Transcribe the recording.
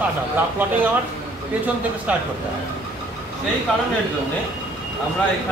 না, blood clotting আমার পেছন থেকে স্টার্ট করতে হয়। সেই কারণের জন্যে আমরা এখানে।